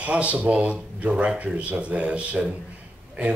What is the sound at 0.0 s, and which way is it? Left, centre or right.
Speech, right.